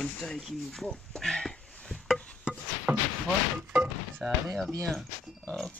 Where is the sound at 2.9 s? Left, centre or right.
Right.